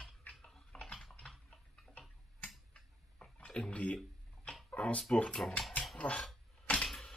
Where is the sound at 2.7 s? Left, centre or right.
Left.